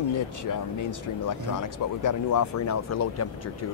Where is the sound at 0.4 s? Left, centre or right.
Left.